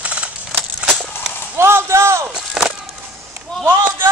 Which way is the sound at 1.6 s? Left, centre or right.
Right.